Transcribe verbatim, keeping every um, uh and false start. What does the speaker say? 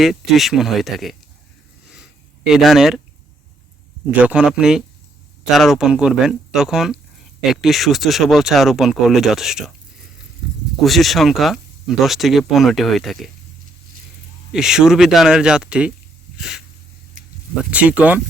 ত্রিশ মণ হয়ে থাকে। এই ধানের যখন আপনি চারা রোপণ করবেন, তখন একটি সুস্থ সবল চারা রোপণ করলে যথেষ্ট। কুশির সংখ্যা দশ থেকে পনেরোটি হয়ে থাকে। এই সুরভি ধানের জাতটি বা চিকন।